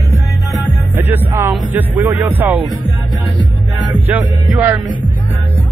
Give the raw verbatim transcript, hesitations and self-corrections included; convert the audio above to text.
And just um, just wiggle your toes. Just, you heard me.